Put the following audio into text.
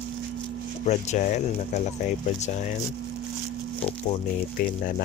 Fragile, nakalagay fragile. Pupunitin na.